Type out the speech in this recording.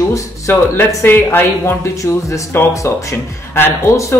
So let's say I want to choose the stocks option, and also